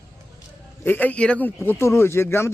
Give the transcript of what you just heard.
এই এরকম কত রয়েছে গ্রামে?